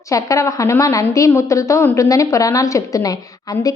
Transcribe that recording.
చక్ర, హనుమ, నంది మూర్తులతో ఉంటుందని పురాణాలు చెప్తున్నాయి. అందుకే.